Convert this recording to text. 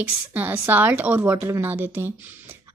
एक साल्ट और वाटर बना देते हैं।